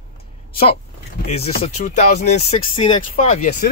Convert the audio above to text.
So, is this a 2016 X5? Yes, it